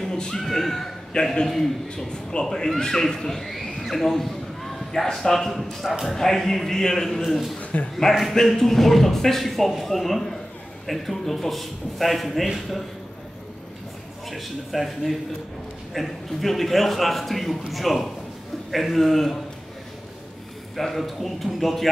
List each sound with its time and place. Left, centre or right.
0.0 s a sound: centre
0.4 s a man's voice: centre
1.1 s a man's voice: centre
1.5 s a man's voice: centre
7.7 s a man's voice: left
8.1 s a man's voice: centre
14.3 s a man's voice: centre
20.7 s a man's voice: centre